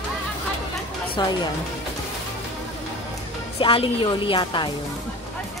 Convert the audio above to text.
So, ayan. Si Aling Yoli yata yun.